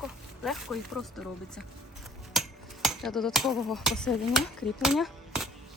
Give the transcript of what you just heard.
Легко і просто робиться. Для додаткового посилення, кріплення.